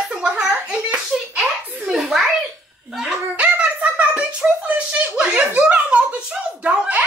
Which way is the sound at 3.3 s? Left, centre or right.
Right.